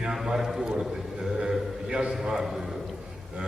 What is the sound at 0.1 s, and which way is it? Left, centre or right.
A man's voice, centre.